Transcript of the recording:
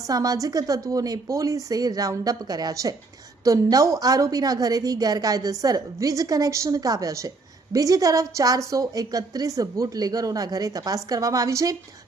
અસામાજિક તત્વોને પોલીસે રાઉન્ડ અપ કર્યા છે, તો 9 આરોપીના ઘરેથી ગેરકાયદેસર વીજ કનેક્શન કાપ્યા છે. બીજી તરફ 431 બુટલેગરોના ઘરે તપાસ કરવામાં આવી છે.